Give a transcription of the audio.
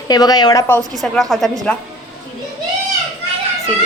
हे बघा, एवढा पाऊस की सगळा खालचा भिजला.